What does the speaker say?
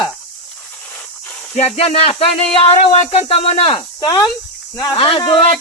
ત્યાં નાસ્તા નહીં આવે હોય કન તમને. તમ? હા, જો.